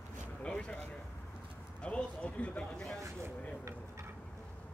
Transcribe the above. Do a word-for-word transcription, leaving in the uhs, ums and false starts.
How 'bout we try underhand? How about let's all do the The underhand's the way, bro.